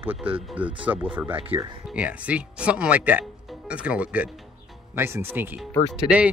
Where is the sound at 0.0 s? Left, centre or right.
Centre.